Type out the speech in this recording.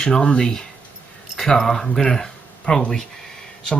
On the car, I'm going to probably some.